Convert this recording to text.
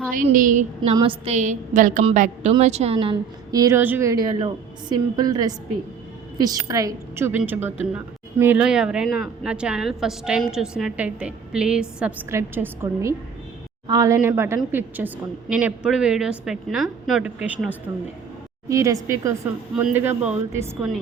Hi అండి, నమస్తే. Welcome back to my channel. ఈరోజు వీడియోలో simple recipe fish fry చూపించబోతున్నా. మీలో ఎవరైనా నా channel first time చూసినట్టయితే ప్లీజ్ సబ్స్క్రైబ్ చేసుకోండి, ఆల్ అనే బటన్ క్లిక్ చేసుకోండి. నేను ఎప్పుడు వీడియోస్ పెట్టినా నోటిఫికేషన్ వస్తుంది. ఈ రెసిపీ కోసం ముందుగా బౌల్ తీసుకొని.